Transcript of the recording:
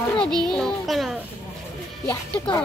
అది ఎట్టక.